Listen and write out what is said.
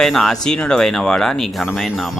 ఆసీనుడవైన వాడా, నీ ఘనమైన నామ.